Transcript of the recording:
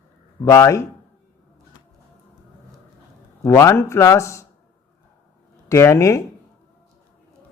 By one plus tan A.